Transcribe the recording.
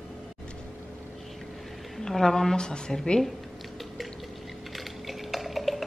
Ahora vamos a servir.